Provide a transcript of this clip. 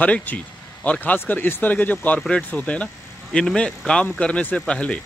हर एक चीज़, और ख़ासकर इस तरह के जब कॉरपोरेट्स होते हैं ना, इनमें काम करने से पहले।